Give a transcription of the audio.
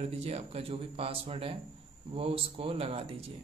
दीजिए, आपका जो भी पासवर्ड है वो उसको लगा दीजिए।